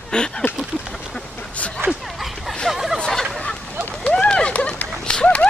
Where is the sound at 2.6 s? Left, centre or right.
Centre.